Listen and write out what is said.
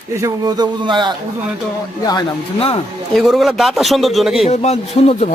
এইসব তো ওজন তো ইয়ে হয় না, বুঝছেন না? এই গরুগুলো দাঁত আর সৌন্দর্য নাকি? মানে সৌন্দর্য।